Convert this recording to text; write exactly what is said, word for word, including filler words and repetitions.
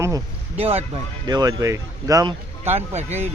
હું? દેવાજભાઈ. દેવાજભાઈ, ગામ? કાનપર. શેરડી.